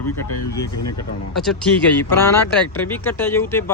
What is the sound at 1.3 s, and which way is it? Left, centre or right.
Speech, centre.